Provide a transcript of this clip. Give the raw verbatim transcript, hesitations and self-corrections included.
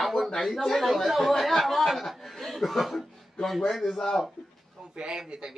Mình đẩy chết rồi. Đầu rồi á, vâng. Còn, còn của em thì sao? Không, phía em thì tại vì.